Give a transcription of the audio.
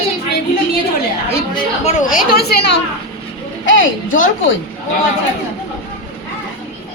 এগুলো নিয়ে চলে আয়। এই বড়, এই তোর সে নাও। এই জল কই? আচ্ছা আচ্ছা।